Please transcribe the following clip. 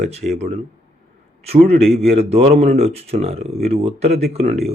చేయబడును. చూడుడి, వీరు దూరము నుండి వచ్చుచున్నారు, వీరు ఉత్తర దిక్కు నుండి.